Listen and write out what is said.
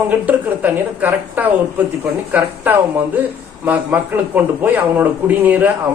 அவங்ககிட்ட இருக்கிற தண்ணீரை கரெக்டா உற்பத்தி பண்ணி கரெக்டா அவன் வந்து மக்களுக்கு கொண்டு போய் அவனோட குடிநீரை.